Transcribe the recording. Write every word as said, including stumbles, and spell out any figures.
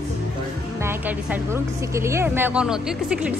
मैं क्या डिसाइड करूँ किसी के लिए, मैं कौन होती हूँ किसी के लिए।